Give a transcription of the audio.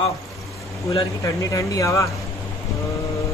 Cooler की ठंडी ठंडी हवा।